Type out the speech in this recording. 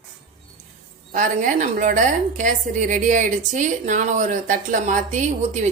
பாருங்க, நம்மளோட கேசரி ரெடி ஆயிடுச்சு. நானும் ஒரு தட்டில் மாற்றி ஊற்றி.